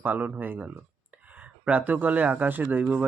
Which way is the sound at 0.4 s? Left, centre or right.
Right.